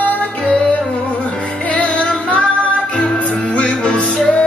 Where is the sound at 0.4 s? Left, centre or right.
Left.